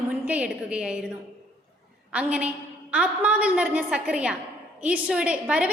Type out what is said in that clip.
മുൻകൈയെടുക്കുകയായിരുന്നു. അങ്ങനെ ആത്മാവിൽ നിറഞ്ഞ സക്കറിയ ഈശോയുടെ വരവിനെ.